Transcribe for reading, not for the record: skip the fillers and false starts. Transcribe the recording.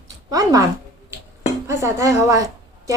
หวานหวาน ภาษาไทยเขาว่า